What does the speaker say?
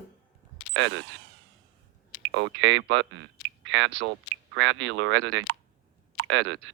Edit. OK button. Cancel. Granular editing. Edit.